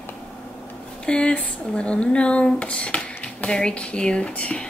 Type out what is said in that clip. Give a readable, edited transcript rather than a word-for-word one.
This, a little note, very cute.